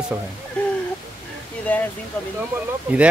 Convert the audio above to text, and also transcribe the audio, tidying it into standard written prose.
Eso, Y deje 5 minutos. Y